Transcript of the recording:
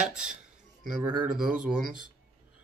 Never heard of those ones.